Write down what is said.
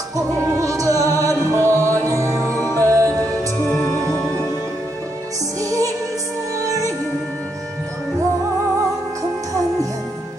Cold and monumental. Sing for you, the long companion.